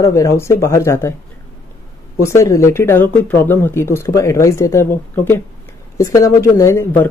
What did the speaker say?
Ware house से बाहर जाता है, उससे रिलेटेड अगर कोई प्रॉब्लम होती है तो उसके ऊपर एडवाइस देता है वो। ओके, इसके अलावा जो नए नए वर्कर।